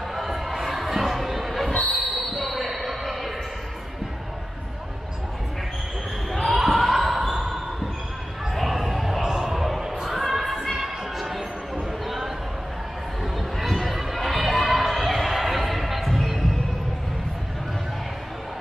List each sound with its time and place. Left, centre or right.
0.1 s crowd: centre
0.7 s a sound: centre
1.7 s train: left
2.3 s basketball bounce: centre
6.4 s basketball bounce: centre
8.5 s a sound: centre
10.0 s crowd: centre
13.2 s crowd: centre